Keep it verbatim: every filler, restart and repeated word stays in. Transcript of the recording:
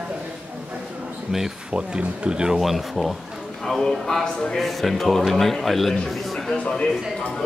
May fourteenth, two zero one four. Santorini Island.